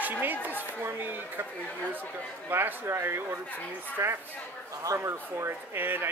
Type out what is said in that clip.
She made this for me a couple of years ago. Last year I ordered some new straps from her for it, and I